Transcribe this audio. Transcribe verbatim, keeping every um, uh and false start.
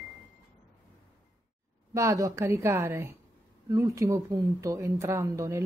Vado a caricare l'ultimo punto entrando nel